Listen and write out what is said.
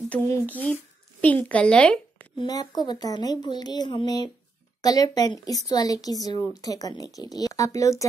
दूंगी pink colour. मैं आपको बताना ही भूल गई, हमें कलर पेन इस वाले की ज़रूरत है करने के लिए। आप लोग।